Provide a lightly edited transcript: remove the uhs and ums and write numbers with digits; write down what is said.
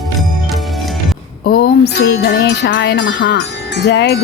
ఓం శ్రీ గణేశాయ నమః. జై.